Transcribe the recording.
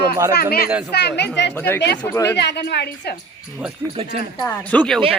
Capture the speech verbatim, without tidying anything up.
મારે ગમે ત્યાં છોકરો સામે જસ્ટ બે બધા એક જ છોકરો ફૂટની જ આંગણવાડી છે. વસ્તી એક જ છે ને. શું કેવું થાય?